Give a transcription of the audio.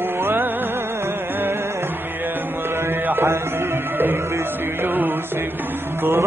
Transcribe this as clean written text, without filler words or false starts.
يا مريحني بجلوسك.